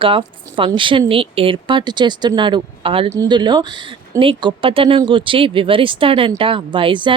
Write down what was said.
ఫంక్షన్ని ఏర్పాటు చేస్తున్నాడు. అందులో నీ గొప్పతనం గూర్చి వివరిస్తాడంట. వైజాగ్.